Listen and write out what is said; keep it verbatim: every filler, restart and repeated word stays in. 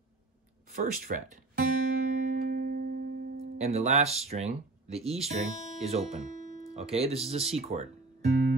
First fret. And the last string, the E string, is open. Okay, this is a C chord.